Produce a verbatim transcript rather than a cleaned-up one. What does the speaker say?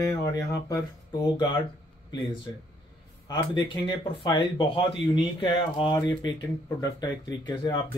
और यहाँ पर to guard placed है। आप देखेंगे प्रोफाइल बहुत यूनिक है और ये पेटेंट प्रोडक्ट है एक तरीके से। आप।